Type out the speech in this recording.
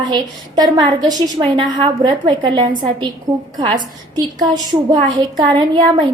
आहे. तर मार्गशीर्ष महिना हा व्रत वैकल्यांसाठी खूप खास, तितका शुभ आहे, कारण या महिन्यात.